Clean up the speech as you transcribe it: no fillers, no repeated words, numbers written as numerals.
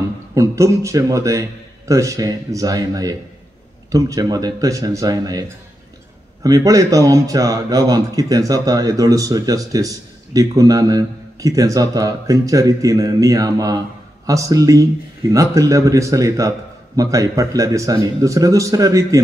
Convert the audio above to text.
पूण तुमचे मदें तशें जायनाये, तुमचे मदें तशें जायनाये. आमी पळयता आमच्या गांवांत कितें जाता, येदोळसो जस्टीस डिकुनान कितें जाता, खंयच्या रितीन नियमां आसलीं की नातल्ल्या बरी चलयतात. म्हाकाय फाटल्या दिसांनी दुसऱ्या दुसऱ्या रितीन.